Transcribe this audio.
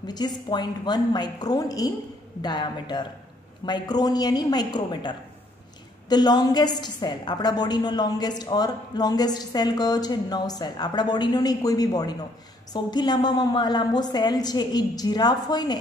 Which is 0.1 micron in diameter. Micron યાની micrometer. The longest cell, આપણા બોડીનો longest ઓર longest cell કયો છે? Nerve cell. આપણા બોડીનો નહીં, કોઈ બી બોડીનો સૌથી લાંબામાં લાંબો સેલ છે એ જીરાફ હોય ને.